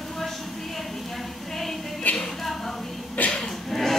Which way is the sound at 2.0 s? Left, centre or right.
Left.